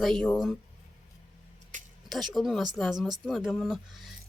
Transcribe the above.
Yoğun taş olmaması lazım aslında ama ben bunu